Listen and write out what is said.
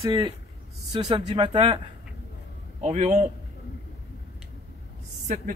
C'est ce samedi matin, environ 7,5